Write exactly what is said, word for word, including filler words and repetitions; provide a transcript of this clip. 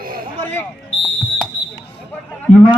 இவா.